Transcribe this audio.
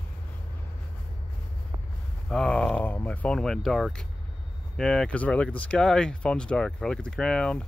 Oh, my phone went dark. Yeah, because if I look at the sky, phone's dark. If I look at the ground,